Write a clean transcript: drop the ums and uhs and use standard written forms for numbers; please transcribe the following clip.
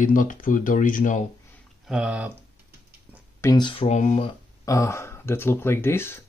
Did not put the original pins from that look like this.